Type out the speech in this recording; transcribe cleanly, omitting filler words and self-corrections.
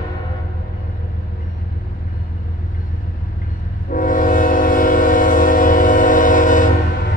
(no speech)